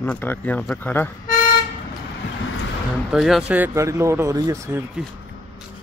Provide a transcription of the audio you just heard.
अपना ट्रक यहाँ पे खड़ा, तो यहाँ से एक गाड़ी लोड हो रही है सेब की।